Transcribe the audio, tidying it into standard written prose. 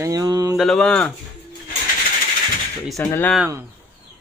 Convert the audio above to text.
Yan yung dalawa. So isa na lang.